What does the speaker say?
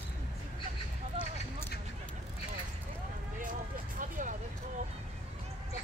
지금 딱 바다 입맛은 아니지 않냐? 어. 밥이어야 돼. 어.